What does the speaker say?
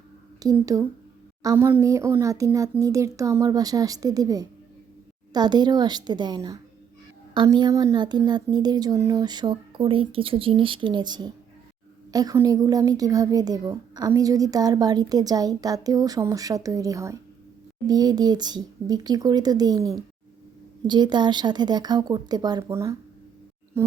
কিন্তু আমার মেয়ে ও নাতি নাতনিদের তো আমার বাসায় আসতে দেবে, তাদেরও আসতে দেয় না। আমি আমার নাতি নাতনিদের জন্য শখ করে কিছু জিনিস কিনেছি, এখন এগুলো আমি কিভাবে দেব? আমি যদি তার বাড়িতে যাই তাতেও সমস্যা তৈরি হয়। বিয়ে দিয়েছি, বিক্রি করে তো দেইনি যে তার সাথে দেখাও করতে পারবো না।